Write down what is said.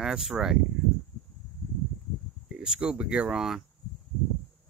That's right. Get your scuba gear on.